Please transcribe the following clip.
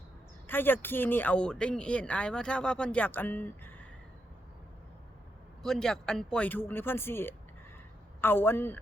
ถ้าอยากขี่นี่เอาได้เห็นอายว่าถ้าว่าเพิ่นอยากอัน ปล่อยทุกข์นี่เพิ่นสิ เอาอัน